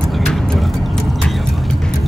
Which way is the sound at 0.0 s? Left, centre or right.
Centre.